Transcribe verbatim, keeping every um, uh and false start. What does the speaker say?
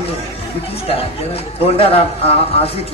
Tonda.